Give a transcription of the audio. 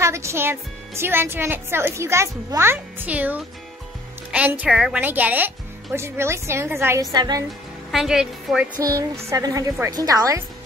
Have a chance to enter in it. So if you guys want to enter when I get it, which is really soon because I use $714.